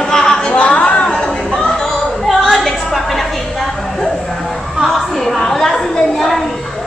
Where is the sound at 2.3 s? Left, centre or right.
Centre.